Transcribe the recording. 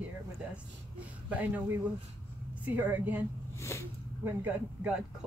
Here with us, but I know we will see her again when God calls.